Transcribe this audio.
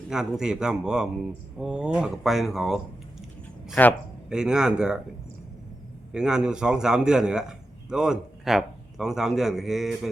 งานกรุงเทพนำบ่หมู่ โอ้ เขาก็ไปนำเขา ครับ ไปเฮ็ดงานก็เฮ็ดงานอยู่2-3 เดือนนี่แหละโดน ครับ 2-3 เดือนก็เฮ็ดไป